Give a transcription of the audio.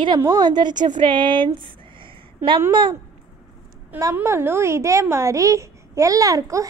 நிறமும் வந்துருச்சு ஃப்ரெண்ட்ஸ். நம்மளும் இதே மாதிரி எல்லாருக்கும்.